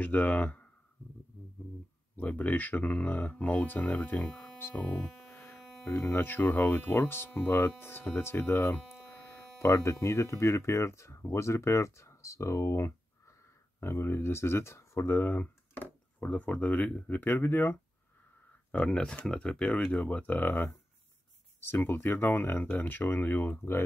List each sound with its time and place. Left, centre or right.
0.0 s speech: left
2.1 s speech: left
4.2 s speech: centre
5.3 s mains hum: left
5.9 s speech: left
9.6 s speech: left
16.2 s speech: left
17.3 s speech: left
18.7 s speech: centre; by 23.8 s left